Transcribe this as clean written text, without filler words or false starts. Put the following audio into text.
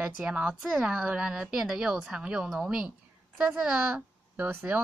睫毛自然而然的变得又长又浓密。这次呢，有使用。